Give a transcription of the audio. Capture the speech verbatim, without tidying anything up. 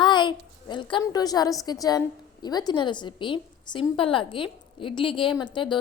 Hi, welcome to Sharu's Kitchen. ಇವತ್ತಿನ recipe ಸಿಂಪಲ್ಲಾಗಿ ಇಡ್ಲಿಗೆ ಮತ್ತು.